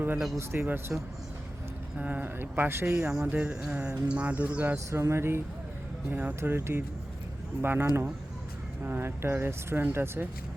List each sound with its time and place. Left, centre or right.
0.6 s speech: right
2.0 s speech: centre
3.1 s speech: centre
4.9 s speech: right
6.1 s speech: right